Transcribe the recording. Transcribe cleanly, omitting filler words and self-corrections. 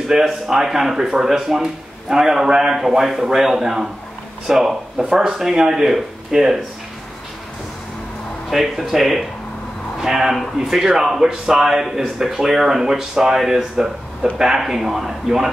This, I kind of prefer this one, and I got a rag to wipe the rail down. So the first thing I do is take the tape and you figure out which side is the clear and which side is the backing on it. You want to